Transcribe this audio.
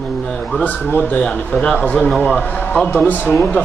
بنصف المدة يعني، فده أظن هو قضى نصف المدة.